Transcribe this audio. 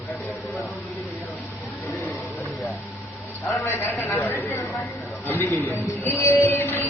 Ambigai.